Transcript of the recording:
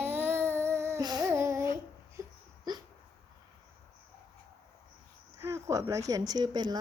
5 ขวบแล้วเขียนชื่อเป็นแล้ว